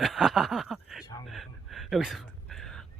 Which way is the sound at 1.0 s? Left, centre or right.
Centre.